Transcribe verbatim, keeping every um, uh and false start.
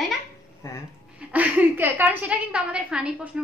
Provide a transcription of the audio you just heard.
তাই না? হ্যাঁ, কারণ সেটা কিন্তু আমাদের ফানি প্রশ্ন।